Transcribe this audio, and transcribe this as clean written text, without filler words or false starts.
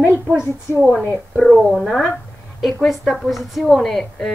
Nel posizione prona, e questa posizione